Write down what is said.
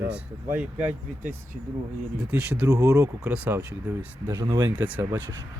Да, то 2,5, 2002 рік. 2002 року, красавчик, дивись. Даже новенька ця, бачиш.